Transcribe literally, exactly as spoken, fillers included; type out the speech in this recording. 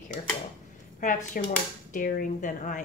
Careful. Perhaps you're more daring than I.